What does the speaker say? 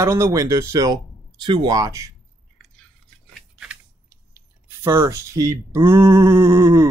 On the windowsill to watch. First he booed.